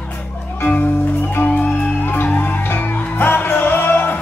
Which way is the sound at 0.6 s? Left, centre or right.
Left.